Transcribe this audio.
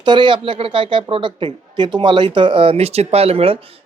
तरी आपल्याकडे काय काय प्रोडक्ट आहे ते तुम्हाला इथं निश्चित पाहायला मिळेल.